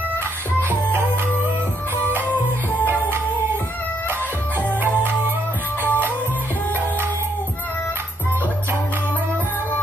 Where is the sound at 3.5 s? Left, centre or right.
Left.